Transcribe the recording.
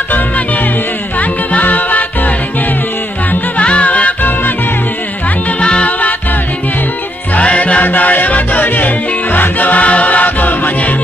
Bantu bao batoreke, bantu bao bakomanye, bantu bao batoreke. Sae tata ebatorie, abantu bao bakomanye.